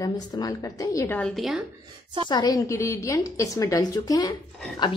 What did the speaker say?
हम इस्तेमाल करते हैं, ये डाल दिया। सारे इंग्रेडिएंट इसमें डल चुके हैं। अब।